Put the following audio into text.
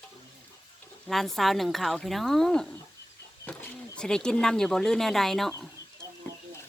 หลานสาวหนึ่งข่าวพี่น้อง สิได้กินน้ำอยู่บ่ลือแนวใดเนาะ